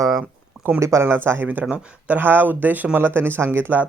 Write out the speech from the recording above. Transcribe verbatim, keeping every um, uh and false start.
कोंबडी पालनाचा आहे मित्रांनो. तर हा उद्देश मला त्यांनी सांगितला.